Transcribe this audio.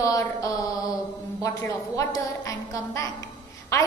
bottle of water and come back. I